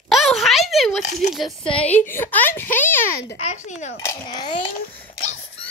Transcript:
Oh, hi there! What did he just say? I'm Hand! Actually, no. And I'm...